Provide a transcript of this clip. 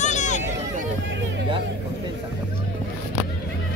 Ya, contenta.